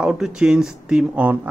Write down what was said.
How to change theme on